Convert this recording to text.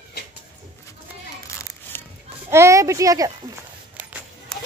ए बिटिया के।